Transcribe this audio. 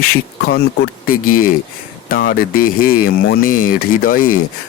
শিক্ষণ করতে গিয়ে তাঁর দেহে, মনে, হৃদয়ে।